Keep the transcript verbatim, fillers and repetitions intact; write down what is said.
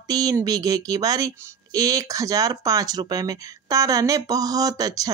तीन बीघे की बारी एक हजार पाँच रुपये में। तारा ने बहुत अच्छा।